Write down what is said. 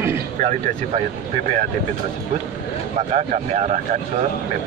Validasi BPHTB tersebut, maka kami arahkan ke.